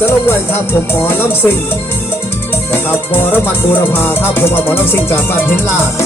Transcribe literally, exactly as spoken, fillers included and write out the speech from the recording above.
จะลงไว้ครับผมหมอลำซิ่ง นะครับวรมันบูรพาครับผมหมอลำซิ่งจากบ้านหินลาด